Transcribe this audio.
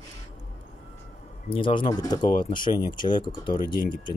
Не должно быть такого отношения к человеку, который деньги приносит.